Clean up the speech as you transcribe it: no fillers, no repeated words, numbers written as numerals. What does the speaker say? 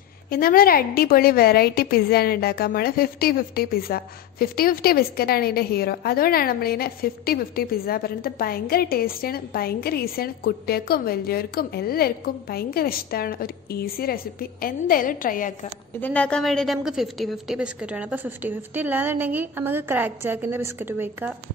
ഇന്ന് നമ്മളൊരു അടിപൊളി വെറൈറ്റി പിസ്സയാണ് ഉണ്ടാക്കാൻ പോണത്. 50-50 പിസ്സ. 50-50 ബിസ്ക്കറ്റാണ് ഇതിന്റെ ഹീറോ. അതുകൊണ്ടാണ് നമ്മളിതിനെ 50-50 പിസ്സ പറയുന്നത്. ഭയങ്കര ടേസ്റ്റിയാണ്, ഭയങ്കര ഈസിയാണ്, കുട്ടികൾക്കും വലിയവർക്കും എല്ലാവർക്കും ഭയങ്കര ഇഷ്ടമാണ്. ഒരു ഈസി റെസിപ്പി, എന്തായാലും ട്രൈ ആക്കുക. ഇതുണ്ടാക്കാൻ വേണ്ടിയിട്ട് നമുക്ക് 50-50 ബിസ്ക്കറ്റ് വേണം. അപ്പോൾ 50-50 ഇല്ലാന്നുണ്ടെങ്കിൽ നമുക്ക് ക്രാക്ക് ജാക്കിന്റെ ബിസ്ക്കറ്റ് ഉപയോഗിക്കാം.